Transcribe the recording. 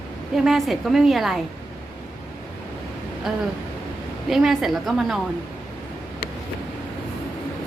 เรียกแม่เสร็จก็ไม่มีอะไร เออ เรียกแม่เสร็จแล้วก็มานอน